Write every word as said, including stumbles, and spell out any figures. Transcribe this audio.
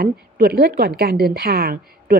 ตรวจเลือดก่อนการเดินทาง ตรวจ